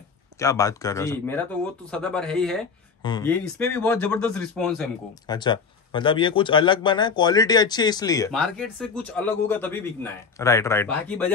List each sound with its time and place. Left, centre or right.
0.4 s a man's voice: centre